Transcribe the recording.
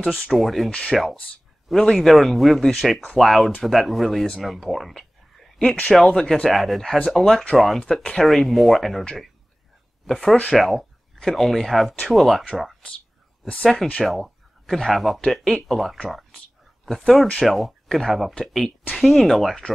Are stored in shells. Really, they're in weirdly shaped clouds, but that really isn't important. Each shell that gets added has electrons that carry more energy. The first shell can only have 2 electrons. The second shell can have up to 8 electrons. The third shell can have up to 18 electrons.